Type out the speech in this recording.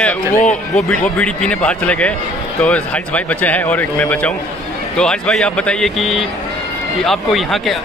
वो बीड़ी पीने बाहर चले गए, तो हारिस भाई बचे हैं और एक मैं बचा हूँ। तो हारिस भाई आप बताइए कि आपको यहाँ के